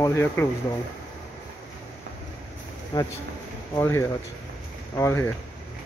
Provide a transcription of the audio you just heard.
All here closed down. Watch. All here, watch. All here.